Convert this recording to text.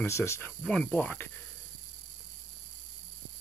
Assist, 1 block.